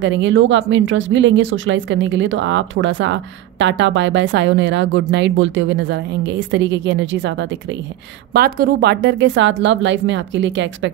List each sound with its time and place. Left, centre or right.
0.0 s speech: right